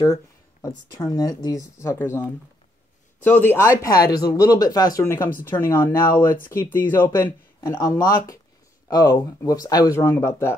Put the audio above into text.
Let's turn these suckers on. So the iPad is a little bit faster when it comes to turning on. Now let's keep these open and unlock. Oh, whoops, I was wrong about that.